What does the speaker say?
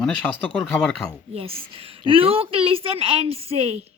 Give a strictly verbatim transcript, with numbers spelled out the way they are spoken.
মানে স্বাস্থ্যকর খাবার খাও। Yes. Look, listen and say.